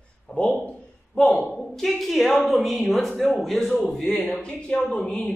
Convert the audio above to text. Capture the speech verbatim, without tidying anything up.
Tá bom? Bom, o que que é o domínio? Antes de eu resolver, né? O que que é o domínio?